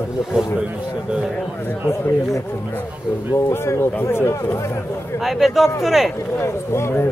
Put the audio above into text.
Postavimo se da... Postavio metar, da. Mnogo sam opet. Ajde, doktore!